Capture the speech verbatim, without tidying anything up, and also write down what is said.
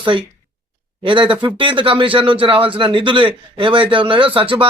వస్తాయి. ఏదైతే fifteenth commission నుంచి రావాల్సిన నిధులు ఏవైతే ఉన్నాయో స్వచ్ఛ భారత్.